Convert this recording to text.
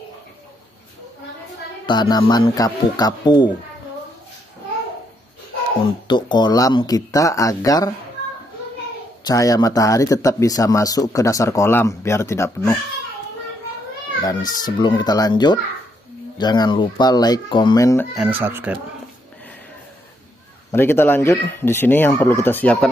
tanaman kapu-kapu untuk kolam kita agar cahaya matahari tetap bisa masuk ke dasar kolam biar tidak penuh. Dan sebelum kita lanjut, jangan lupa like, comment, and subscribe. Mari kita lanjut. Di sini yang perlu kita siapkan.